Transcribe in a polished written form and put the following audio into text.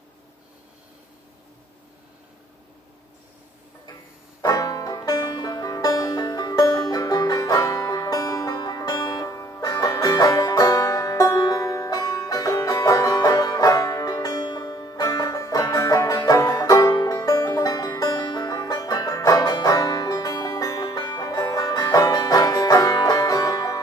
(no speech)